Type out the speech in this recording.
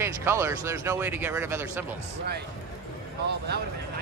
Change colors, so there's no way to get rid of other symbols. Right. Oh, but that would have been a